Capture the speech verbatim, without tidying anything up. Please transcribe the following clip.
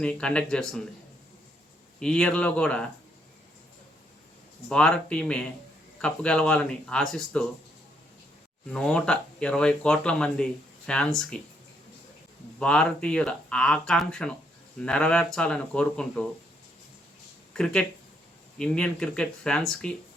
Conduct చేస్తుంది. ఈ ఇయర్లో కూడా భారత్ టీమే కప్ గెలవాలని ఆశిస్తూ, నూట ఇరవై కోట్ల మంది ఫ్యాన్స్కి భారతీయుల ఆకాంక్షను నెరవేర్చాలని కోరుకుంటూ, cricket Indian cricket ఫ్యాన్స్కి.